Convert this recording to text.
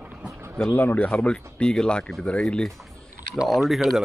ಎಲ್ಲ ನೋಡಿ ಹರ್ಬಲ್ ಟೀಗೆಲ್ಲ ಹಾಕಿಟ್ಟಿದ್ದಾರೆ ಇಲ್ಲಿ. ಇದು ಆಲ್ರೆಡಿ ಹೇಳಿದೆ.